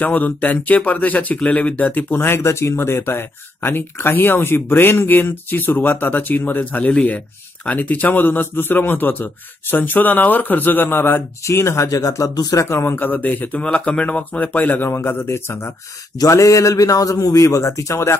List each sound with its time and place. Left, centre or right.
0.0 s speech: left
11.4 s a man's voice: left
12.6 s a man's voice: left
12.9 s speech: left
16.2 s a man's voice: left